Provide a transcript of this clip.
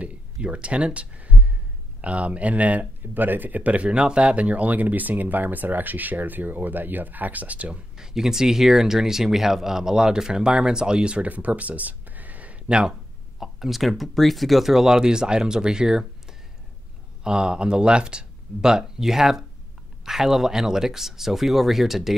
Your tenant. And then, but if you're not that, then you're only going to be seeing environments that are actually shared with you or that you have access to. You can see here in JourneyTEAM, we have a lot of different environments, all used for different purposes. Now, I'm just going to briefly go through a lot of these items over here on the left, but you have high-level analytics. So if we go over here to